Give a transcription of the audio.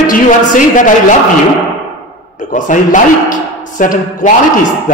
At you and say that I love you because I like certain qualities.